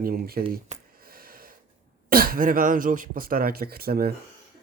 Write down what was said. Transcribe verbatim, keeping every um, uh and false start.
Musieli w rewanżu się postarać, jak chcemy.